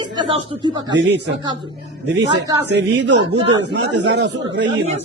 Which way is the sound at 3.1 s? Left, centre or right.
Right.